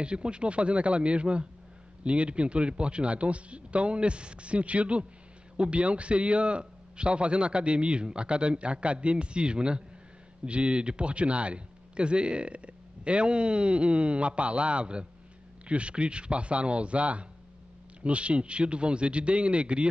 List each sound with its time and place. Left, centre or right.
0.0 s a man's voice: right